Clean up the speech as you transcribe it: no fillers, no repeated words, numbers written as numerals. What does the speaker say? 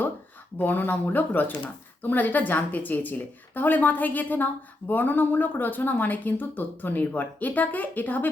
বর্ণনামূলক রচনা, তোমরা যেটা জানতে চেয়েছিলে, তাহলে মাথায় গেঁথে নাও, বর্ণনামূলক রচনা মানে কিন্তু তথ্য নির্ভর। এটা হবে।